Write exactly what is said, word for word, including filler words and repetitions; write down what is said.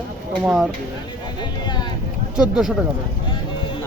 তোমার চোদ্দোশো টাকা দেবো।